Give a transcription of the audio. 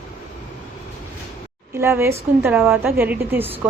ఇలా వేసుకున్న తర్వాత గరిటె తీసుకొని.